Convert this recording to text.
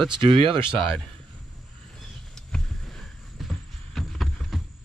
Let's do the other side.